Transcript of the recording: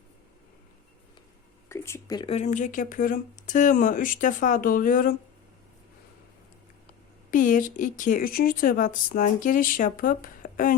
Küçük bir örümcek yapıyorum. Tığımı 3 defa doluyorum. 1, 2, 3. Tığ battısından giriş yapıp.